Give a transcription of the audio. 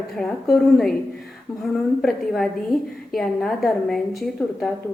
अडथळा करू नये म्हणून प्रतिवादी यांना दरम्यानची तूर्तास.